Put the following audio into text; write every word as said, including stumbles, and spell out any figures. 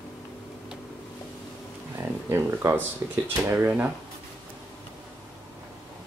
And in regards to the kitchen area now.